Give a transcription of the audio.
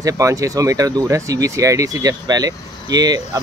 से 500-600 मीटर दूर है, CBCID से जस्ट पहले। ये।